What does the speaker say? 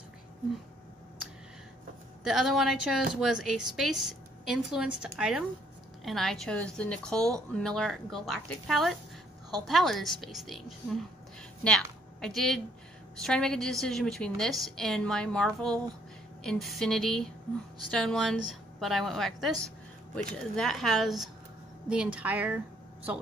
The other one I chose was a space influenced item, and I chose the Nicole Miller Galactic Palette. The whole palette is space themed. Now, I was trying to make a decision between this and my Marvel Infinity Stone ones, but I went back with this, which that has the entire solar